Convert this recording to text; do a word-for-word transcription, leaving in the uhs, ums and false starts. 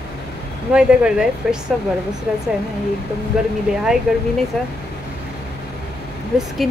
नुहाइधुवाइ गरेर है फ्रेस सब भएर बसिरहेको छ होइन। एकदम गर्मीले, हाई गर्मी नै छ। स्किन।